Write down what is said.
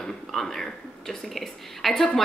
On there, just in case. I took one.